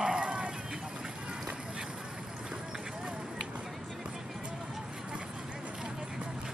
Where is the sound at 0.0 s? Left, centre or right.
Right.